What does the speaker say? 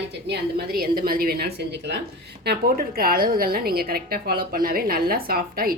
சட்னி அந்த மாதிரி எந்த மாதிரி வேணாலும் செஞ்சுக்கலாம். நான் போட்டிருக்கிற அளவுகள்லாம் நீங்கள் கரெக்டாக ஃபாலோ பண்ணாவே நல்லா சாஃப்டாக.